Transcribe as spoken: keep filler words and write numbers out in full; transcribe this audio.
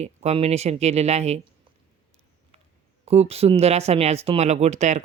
Combination केलेलं आहे. खूप सुंदर असा मी आज तुम्हाला गोट तयार.